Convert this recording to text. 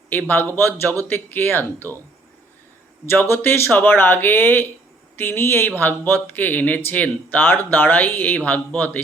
এই ভাগবত জগতে কে আনত? জগতে সবার আগে তিনি এই ভাগবতকে এনেছেন, তার দ্বারাই এই ভাগবত।